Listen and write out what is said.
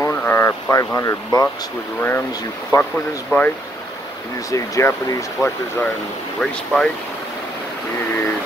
Are $500 with rims. You fuck with his bike. It is a Japanese collector's item race bike. It is